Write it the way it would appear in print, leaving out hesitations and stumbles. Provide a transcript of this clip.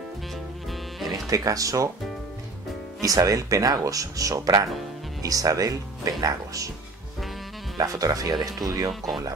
En este caso, Isabel Penagos, soprano. Isabel Penagos. La fotografía de estudio con la